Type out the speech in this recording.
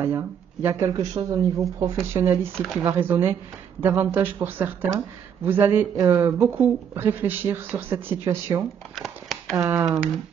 Hein. Il y a quelque chose au niveau professionnel ici qui va résonner davantage pour certains. Vous allez beaucoup réfléchir sur cette situation.